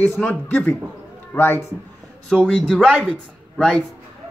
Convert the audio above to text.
It's not given, right? So we derive it, right?